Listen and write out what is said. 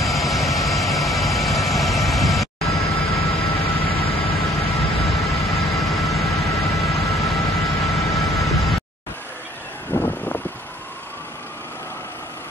(no speech)